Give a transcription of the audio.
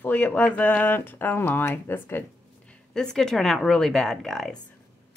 Hopefully it wasn't. Oh my, this could turn out really bad, guys.